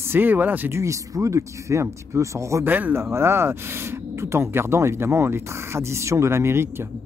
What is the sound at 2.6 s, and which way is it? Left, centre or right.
Speech, right.